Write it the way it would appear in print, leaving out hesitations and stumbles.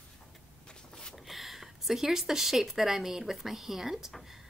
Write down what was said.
So here's the shape that I made with my hand.